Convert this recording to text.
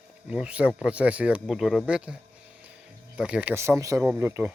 Ну, все в процесі, як буду робити. Так як я сам все роблю, то.